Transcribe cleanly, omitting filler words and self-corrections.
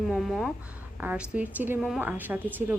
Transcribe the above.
মোমো আর sweet chilli momo, আর সাথে ছিল।